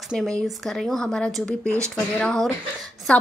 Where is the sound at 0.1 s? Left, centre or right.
Centre.